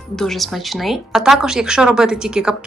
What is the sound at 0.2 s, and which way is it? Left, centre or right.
Speech, centre.